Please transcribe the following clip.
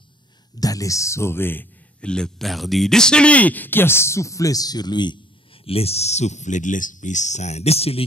d'aller sauver le perdu, de celui qui a soufflé sur lui le souffle de l'Esprit Saint, de celui.